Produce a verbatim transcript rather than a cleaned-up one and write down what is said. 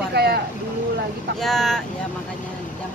Kayak dulu lagi takut. Ya, ya makanya jangan.